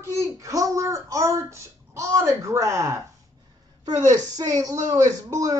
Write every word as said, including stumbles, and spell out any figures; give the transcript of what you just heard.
Rookie color art autograph for the Saint Louis Blues.